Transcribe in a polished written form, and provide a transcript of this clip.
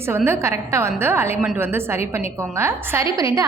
வந்து கரெக்டாக வந்து அலைன்மெண்ட் வந்து சரி பண்ணிக்கோங்க. சரி பண்ணிவிட்டு.